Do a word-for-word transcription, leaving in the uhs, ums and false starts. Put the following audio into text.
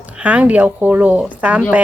หางเดียวโคโลสามแป